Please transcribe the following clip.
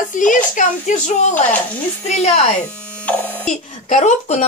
Слишком тяжелая, не стреляет. И коробку на